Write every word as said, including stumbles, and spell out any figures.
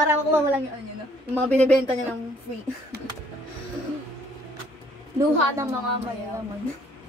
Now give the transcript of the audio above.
Para makuha mo lang yung ano, no? Yung mga binibenta niya ng free. Luha ng mga mayayaman.